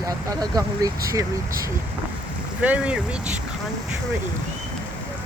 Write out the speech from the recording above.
Talagang richy, richy. Very rich country.